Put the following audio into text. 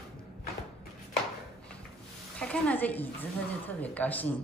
他看到这椅子，他就特别高兴。